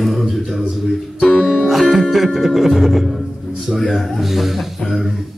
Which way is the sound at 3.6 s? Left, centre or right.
Centre.